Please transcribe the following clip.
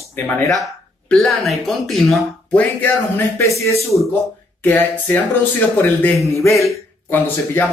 De manera plana y continua, pueden quedarnos una especie de surcos que sean producidos por el desnivel cuando cepillamos.